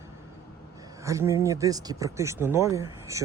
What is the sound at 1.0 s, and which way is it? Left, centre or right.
Speech, centre.